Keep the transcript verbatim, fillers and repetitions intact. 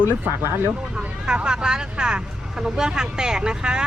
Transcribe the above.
รีบฝากร้านเร็ว ค่ะฝากร้านค่ะ ขนมเบื้องทางแตกนะคะ